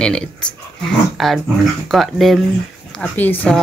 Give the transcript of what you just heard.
In it. I got them a piece of.